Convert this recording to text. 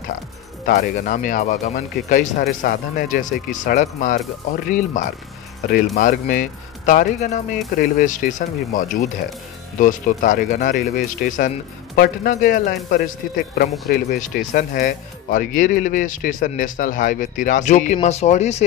था। तारेगना में आवागमन के कई सारे साधन हैं, जैसे कि सड़क मार्ग और रेल मार्ग। रेल मार्ग में तारेगना में एक रेलवे स्टेशन भी मौजूद है। दोस्तों, तारेगना रेलवे स्टेशन पटना गया लाइन पर स्थित एक प्रमुख रेलवे स्टेशन है और ये railway station national highway 83 जो कि मसौढ़ी से